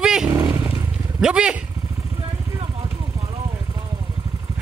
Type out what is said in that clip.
逼，牛逼！